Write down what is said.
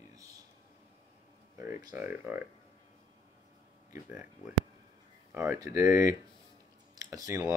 Very excited. Alright. Get back with. Alright, today I've seen a lot.